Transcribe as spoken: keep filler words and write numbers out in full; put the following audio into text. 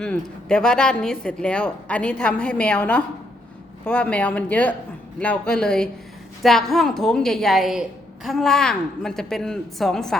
อืมแต่ว่าด้านนี้เสร็จแล้ว อันนี้ทำให้แมวเนาะ เพราะว่าแมวมันเยอะ เราก็เลยจากห้องโถงใหญ่ ๆ ข้างล่างมันจะเป็นสองฝั่ง